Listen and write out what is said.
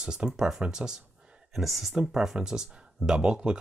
System Preferences. In the System Preferences, double-click.